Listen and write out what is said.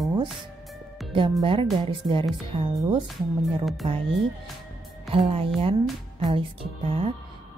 Gambar garis-garis halus yang menyerupai helaian alis kita.